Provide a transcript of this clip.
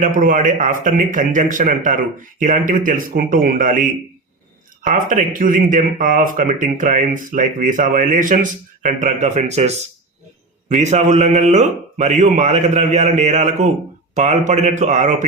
వాడే ఆఫ్టర్ని కంజంక్షన్ అంటారు. ఇలాంటివి తెలుసుకుంటూ ఉండాలి. After accusing them of committing crimes like visa violations and drug offences, visa ఉల్లంఘనలు మరియు మాదక ద్రవ్యాల నేరాలకు పాల్పడినట్లు.